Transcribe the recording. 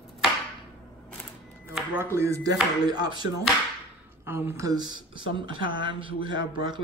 Now, broccoli is definitely optional because sometimes we have broccoli.